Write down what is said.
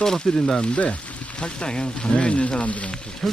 떨어뜨린다는데. 혈당, 당뇨 있는 사람들한테.